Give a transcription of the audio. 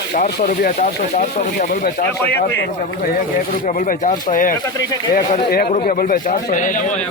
400 રૂપિયા, 400, 400 રૂપિયા બલભાઈ, 400, 400 રૂપિયા બલભાઈ, 1, 1 રૂપિયા બલભાઈ, 401, 1, 1 રૂપિયા બલભાઈ, 401.